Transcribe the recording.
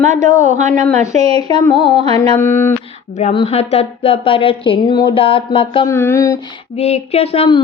మదోహనమశేషమోహనం బ్రహ్మతత్వపరచిన్ముదాత్మకం వీక్ష్య.